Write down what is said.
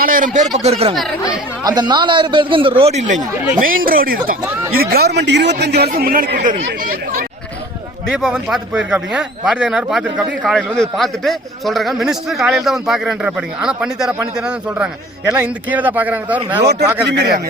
4000 பேர் பக்கம் இருக்கிறாங்க. அந்த 4000 பேருக்கு இந்த ரோடு இல்லைங்க. மெயின் ரோடு இதுதான். இது கவர்மெண்ட் 25 வருஷம் முன்னாடி கொடுத்ததுங்க. தீபா வந்து பார்த்து போயிருக்கா அப்படிங்க, பாரதியார் பார்த்துருக்கா அப்படிங்க. காலையில் வந்து பார்த்துட்டு சொல்றாங்க. மினிஸ்டர் காலையில தான் வந்து பாக்குறேன்ற படிங்க. ஆனா பண்ணி தரேன் சொல்றாங்க. எல்லாம் இந்த கீழே தான் பாக்குறாங்க தவிர மேல பாக்குறது கிடையாது.